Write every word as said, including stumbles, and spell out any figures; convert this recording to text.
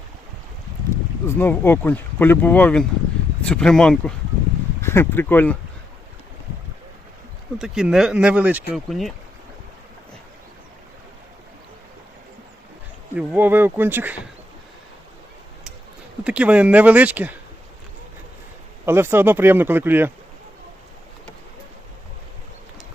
Знов окунь. Полюбував він цю приманку. Прикольно. Ну, такі не- невеличкі окуні. І Вови окунчик. Ну, такі вони невеличкі, але все одно приємно, коли клює.